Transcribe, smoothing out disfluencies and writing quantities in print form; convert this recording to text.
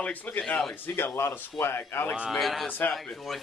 Alex, look at Alex. He got a lot of swag. Alex made this happen.